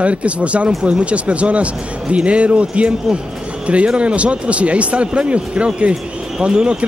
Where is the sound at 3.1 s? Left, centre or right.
Centre.